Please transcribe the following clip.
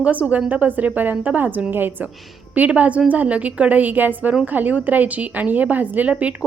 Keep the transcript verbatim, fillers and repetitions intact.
सुगंध पसरेपर्यंत भाजून घ्यायचं. पीठ भाजून झालं की कढई गॅसवरून खाली उतरायची आणि हे भाजलेलं पीठ.